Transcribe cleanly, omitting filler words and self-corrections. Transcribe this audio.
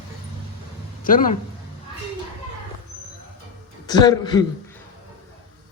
चल ना, चल.